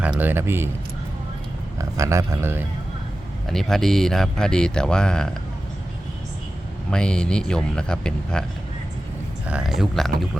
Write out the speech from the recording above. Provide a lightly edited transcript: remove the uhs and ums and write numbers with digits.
ผ่านเลยนะพี่ ผ่านได้ผ่านเลย อันนี้พระดีนะครับพระดีแต่ว่า ไม่นิยมนะครับ เป็นพระ ยุคหลังยุค